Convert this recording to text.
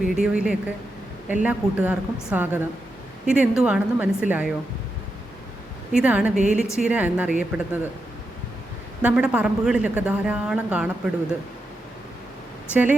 വീഡിയോയിലേക്ക് എല്ലാ കൂട്ടുകാർക്കും സ്വാഗതം. ഇതെന്തുവാണെന്ന് മനസ്സിലായോ? ഇതാണ് വേലിച്ചീര എന്നറിയപ്പെടുന്നത്. നമ്മുടെ പറമ്പുകളിലൊക്കെ ധാരാളം കാണപ്പെടും ഇത്. ചില